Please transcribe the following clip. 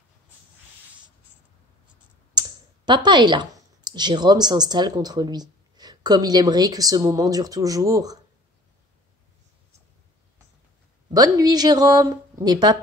Papa est là. Jérôme s'installe contre lui. Comme il aimerait que ce moment dure toujours. Bonne nuit, Jérôme. N'aie pas